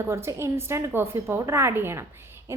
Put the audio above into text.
കുറച്ച് instant coffee powder add ചെയ്യണം.